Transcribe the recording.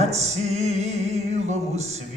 На цілому світі.